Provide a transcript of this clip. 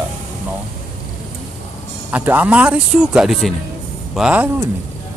No. Ada Amaris juga di sini. Baru ini.